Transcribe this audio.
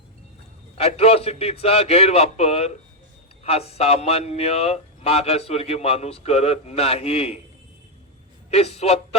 ॲट्रॉसिटीचा गैरवापर हा सामान्य मागासवर्गीय माणूस करत नाही. हे स्वतः.